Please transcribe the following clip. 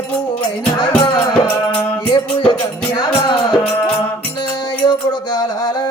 పువ్వైనా ఏ పూజ కందినావా నాయో కొడుకాల.